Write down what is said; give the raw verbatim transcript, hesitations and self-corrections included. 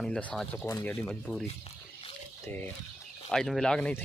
लसां चुकौनी जेह्ड़ी मजबूरी। ते अज्ज व्लाग नहीं।